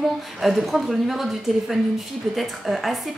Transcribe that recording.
De prendre le numéro du téléphone d'une fille peut être assez